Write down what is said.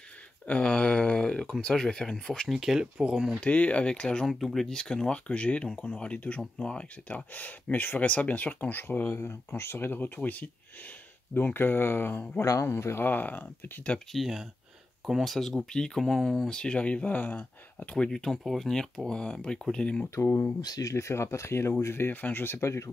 Comme ça, je vais faire une fourche nickel pour remonter avec la jante double disque noire que j'ai, donc on aura les deux jantes noires, etc. Mais je ferai ça bien sûr quand je serai de retour ici. Donc voilà, on verra petit à petit comment ça se goupille, comment si j'arrive à trouver du temps pour revenir, pour bricoler les motos, ou si je les fais rapatrier là où je vais, enfin je sais pas du tout.